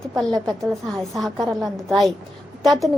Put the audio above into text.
పనుల పెద్దల సహాయ సహకారాలు అందుతాయి. వృత్తార్థిని.